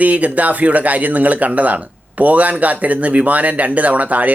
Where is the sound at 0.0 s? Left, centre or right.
Right.